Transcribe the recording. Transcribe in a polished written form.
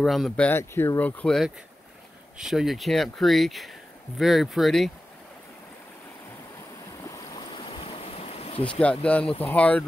Around the back here real quick, show you Camp Creek. Very pretty. Just got done with the hard